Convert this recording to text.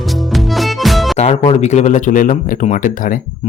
তারপর বিকেলবেলা চলে এলাম একটু মাঠের ধারে।